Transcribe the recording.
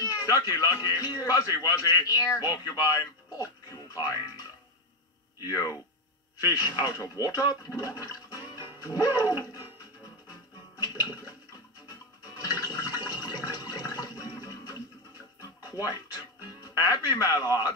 Ducky Lucky, Here. Fuzzy Wuzzy, Here. Porcupine, Porcupine. Yo. Fish out of water. Quite. Abby Mallard.